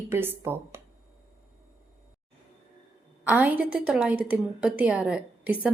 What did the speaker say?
People's pop. 1936 December.